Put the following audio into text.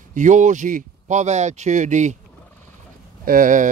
Józsi, Pavel Csődi,